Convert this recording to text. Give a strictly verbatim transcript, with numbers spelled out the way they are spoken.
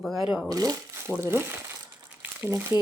ഉപകാരമാവുള്ളൂ കൂടുതലും. പിന്നെ.